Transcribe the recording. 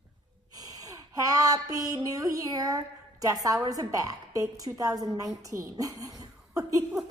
Happy New Year. Dessauers are back. Bake 2019. What are you